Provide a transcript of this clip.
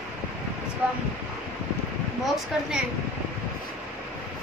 इसको हम बॉक्स करते हैं।